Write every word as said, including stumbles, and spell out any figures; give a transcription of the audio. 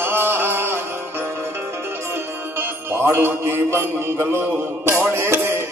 ભાડુતી બંગલો કોણે રે.